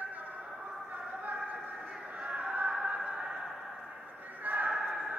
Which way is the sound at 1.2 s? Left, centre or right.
Right.